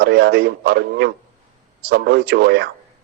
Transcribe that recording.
അറിയാതെയും അറിഞ്ഞും സംഭവിച്ചു പോയ.